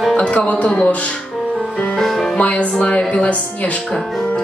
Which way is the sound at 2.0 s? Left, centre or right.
Centre.